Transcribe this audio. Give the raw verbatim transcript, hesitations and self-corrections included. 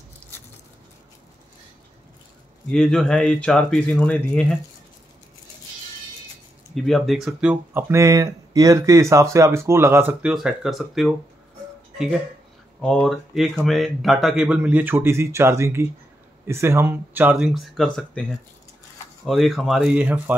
ये जो है ये चार पीस इन्होंने दिए हैं, ये भी आप देख सकते हो। अपने ईयर के हिसाब से आप इसको लगा सकते हो, सेट कर सकते हो, ठीक है। और एक हमें डाटा केबल मिली है छोटी सी चार्जिंग की, इससे हम चार्जिंग कर सकते हैं। और एक हमारे ये है।